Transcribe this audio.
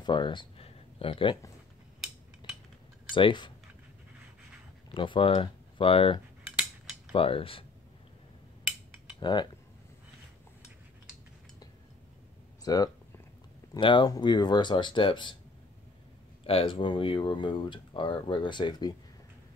Fires. Okay. Safe. No fire. Fire. Fires. Alright. So now we reverse our steps as when we removed our regular safety.